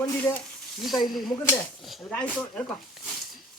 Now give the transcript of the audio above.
ಬಂದಿದೆ. ಈಗ ಇಲ್ಲಿ ಮುಗಿದ್ರೆ ಅಲ್ಲಿಗಾಯ್ತು, ಹೇಳ್ಕೊ.